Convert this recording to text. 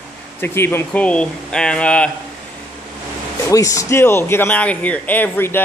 to keep them cool, and we still get them out of here every day.